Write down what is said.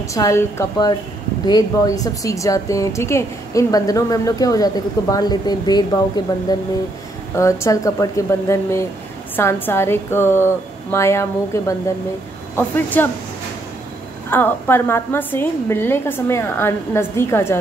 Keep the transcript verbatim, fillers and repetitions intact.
छल कपट भेदभाव ये सब सीख जाते हैं, ठीक है। इन बंधनों में हम लोग क्या हो जाते हैं, खुद को बांध लेते हैं, भेदभाव के बंधन में, छल कपट के बंधन में, सांसारिक माया मोह के बंधन में। और फिर जब परमात्मा से मिलने का समय नज़दीक आ जाता।